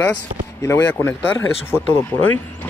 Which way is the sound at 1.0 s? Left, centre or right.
Left.